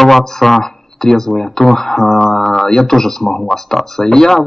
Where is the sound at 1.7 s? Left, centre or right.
Centre.